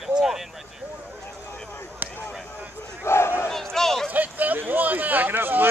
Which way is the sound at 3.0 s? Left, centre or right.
Left.